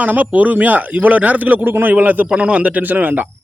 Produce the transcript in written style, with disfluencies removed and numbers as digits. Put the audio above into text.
பொறுமையாக இவ்வளோ நேரத்துக்குள்ளே கொடுக்கணும், இவ்வளோ நேரத்துக்கு பண்ணணும், அந்த டென்ஷனும் வேண்டாம்.